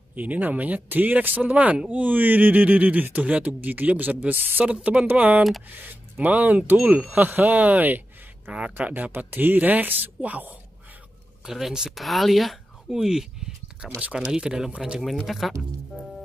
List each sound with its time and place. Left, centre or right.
0.1 s speech: right
5.0 s speech: right
8.5 s speech: right
8.7 s speech: right
9.3 s speech: right
11.4 s speech: centre
12.9 s speech: centre
15.2 s speech: centre